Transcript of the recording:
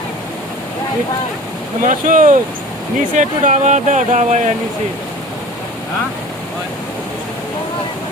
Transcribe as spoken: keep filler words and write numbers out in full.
মাসুদ, নিচে একটু ডাবা দাও, ডাবা নিচে। হ্যাঁ।